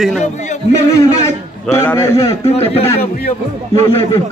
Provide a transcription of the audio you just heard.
Mơ̆ng ih wach. Rồi là đây. Yơ kư̆ kơ pơđăm. Yơ bơih.